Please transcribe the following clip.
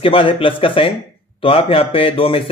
इसके बाद है प्लस का साइन, तो आप यहाँ पे दो में से